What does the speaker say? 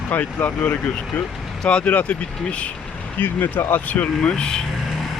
Kayıtlarda öyle gözüküyor. Tadilatı bitmiş, hizmete açılmış.